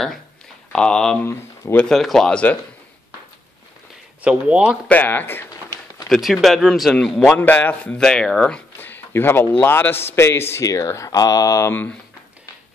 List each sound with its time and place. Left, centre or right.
0.7 s chopping: centre
1.9 s speech: centre
4.2 s speech: centre
4.8 s speech: left
6.0 s speech: centre
7.3 s a man's voice: left
8.0 s chopping: centre
8.7 s a sound: left
9.6 s speech: left
11.7 s a man's voice: left